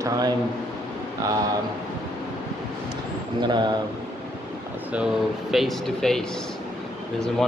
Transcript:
Time. I'm gonna so face to face. This is one.